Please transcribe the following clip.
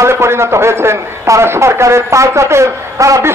পরিণত হয়েছেন। তারা সরকারের পাল চাটেন, তারা।